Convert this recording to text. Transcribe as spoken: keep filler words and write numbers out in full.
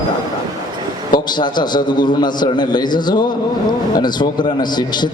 કોક સાચા સદગુરુના ચરણે લઈ જજો અને છોકરાને શિક્ષિત.